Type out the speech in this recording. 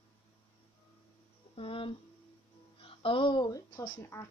Oh, plus an